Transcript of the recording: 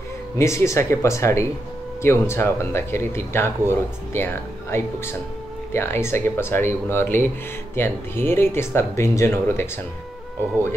निस्किसके पछाडि के हुन्छ भन्दाखेरि ती डाकुहरू त्यहाँ आइपुग्छन्। त्यहाँ आइसके पछाडि उनीहरूले त्यहाँ धेरै त्यस्ता व्यञ्जनहरू देख्छन्। ओहो।